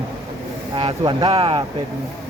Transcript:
ส่วนถ้าเป็น